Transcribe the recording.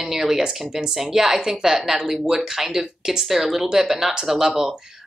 Nearly as convincing. Yeah, I think that Natalie Wood kind of gets there a little bit, but not to the level.